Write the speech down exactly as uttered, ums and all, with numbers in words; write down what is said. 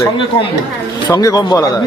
সঙ্গে কম্বো। সঙ্গে কম্বো আলাদা।